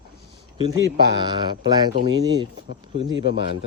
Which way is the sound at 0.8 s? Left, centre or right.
Right.